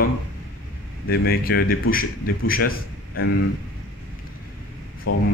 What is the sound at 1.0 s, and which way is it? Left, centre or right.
A man's voice, left.